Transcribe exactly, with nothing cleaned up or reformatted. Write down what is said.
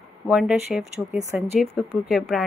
Wonder chef जो कि संजीव कपूर के ब्रांड।